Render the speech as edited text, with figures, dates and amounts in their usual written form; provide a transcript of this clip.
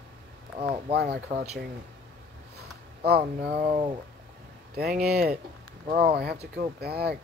Oh, why am I crouching? Oh no. Dang it. Bro, I have to go back.